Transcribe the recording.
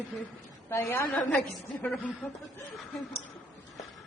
Ben yarın ölmek istiyorum.